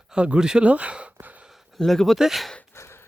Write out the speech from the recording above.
ఆ గుడిసెలో లేకపోతే.